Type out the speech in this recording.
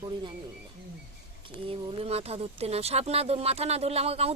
করি না আমি ওগুলো। কে বলবে মাথা ধরতে না, সাপ না মাথা না ধরলে আমাকে কামড়।